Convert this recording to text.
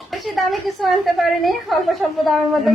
বেশি দামি কিছু আনতে পারিনি, অল্প স্বল্প দামের মধ্যে।